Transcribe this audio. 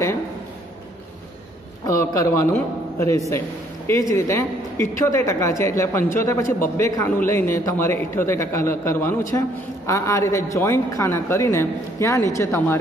કરવાનું રહેશે. એ જ રીતે 78% છે, એટલે 75 પછી બબ્બે ખાનું લઈને તમારે 78% કરવાનું છે. આ રીતે જોઈન્ટ ખાના કરીને ત્યાં નીચે તમારે.